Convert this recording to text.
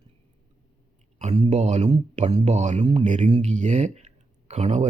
அன்பாலும் பண்பாலும் நெருங்கிய கணவர்.